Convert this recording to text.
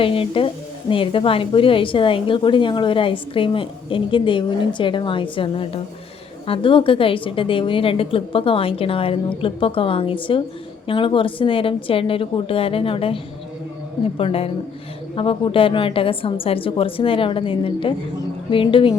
കഴിഞ്ഞിട്ട് നേരത്തെ പാനിപ്പൂരി കഴിച്ചതായെങ്കിൽ കൂടി ഞങ്ങളൊരു ഐസ്ക്രീം എനിക്കും ദേവുവിനും ചേട്ടൻ വാങ്ങിച്ചു തന്നു കേട്ടോ. അതുമൊക്കെ കഴിച്ചിട്ട് ദേവുവിന് രണ്ട് ക്ലിപ്പൊക്കെ വാങ്ങിക്കണമായിരുന്നു. ക്ലിപ്പൊക്കെ വാങ്ങിച്ചു. ഞങ്ങൾ കുറച്ച് നേരം ചേട്ടന്റെ ഒരു കൂട്ടുകാരൻ അവിടെ നിൽപ്പുണ്ടായിരുന്നു. അപ്പോൾ കൂട്ടുകാരനുമായിട്ടൊക്കെ സംസാരിച്ച് കുറച്ച് നേരം അവിടെ നിന്നിട്ട് വീണ്ടും.